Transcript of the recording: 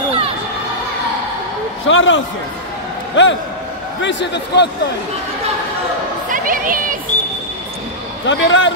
Саразы! Выше скоттай! Соберись! Забирай.